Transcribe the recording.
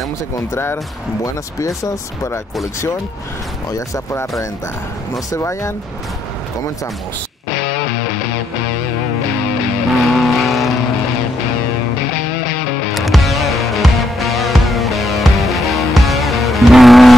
Vamos a encontrar buenas piezas para colección o ya sea para reventa. No se vayan, comenzamos.